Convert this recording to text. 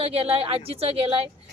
गेलाय, आजीचा गेलाय.